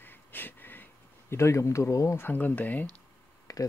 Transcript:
이럴 용도로 산 건데.